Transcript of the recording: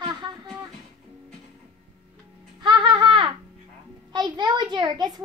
Ha ha ha. Ha ha ha! Hey, villager, guess